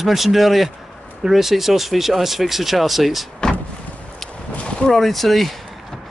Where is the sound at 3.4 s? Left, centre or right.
Left.